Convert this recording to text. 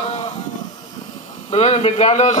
विभिन्न विद्यालयों।